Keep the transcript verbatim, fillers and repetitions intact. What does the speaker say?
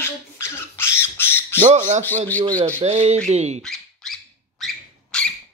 No, that's when you were a baby.